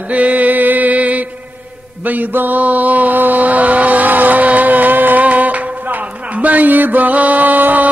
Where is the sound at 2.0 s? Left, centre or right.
Right.